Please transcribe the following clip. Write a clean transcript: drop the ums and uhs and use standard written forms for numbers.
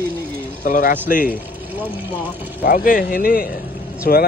Telur asli. Wah, oke, ini jualan.